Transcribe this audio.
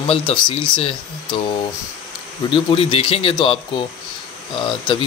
मुकम्मल तफसील से, तो वीडियो पूरी देखेंगे तो आपको तभी।